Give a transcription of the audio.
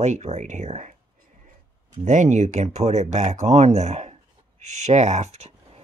Plate right here. Then you can put it back on the shaft.